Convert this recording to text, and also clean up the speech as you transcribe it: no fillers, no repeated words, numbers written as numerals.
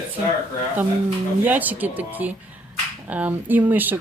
Там м'ячики такі. І мишок.